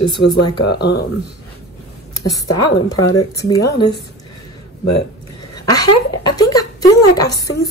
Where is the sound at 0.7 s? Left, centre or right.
Left.